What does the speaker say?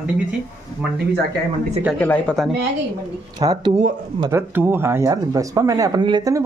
मंडी भी थी, मंडी भी जाके आए, मंडी से क्या क्या लाए पता नहीं। मैं गई मंडी। हाँ तू मतलब तू, हाँ यार बसपा मैंने अपने लिए तो नहीं।